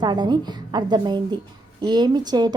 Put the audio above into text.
అర్థమైంది. ఏమి చేయటం.